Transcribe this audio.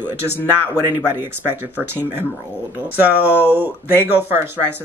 Just not what anybody expected for Team Emerald. So they go first, right? So